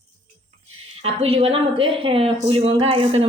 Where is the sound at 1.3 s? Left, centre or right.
Right.